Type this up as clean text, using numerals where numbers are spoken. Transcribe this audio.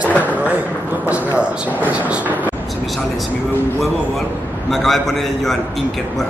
Pero no pasa nada, sin prisas. Se me sale, se me ve un huevo o algo. Me acaba de poner el Joan, bueno,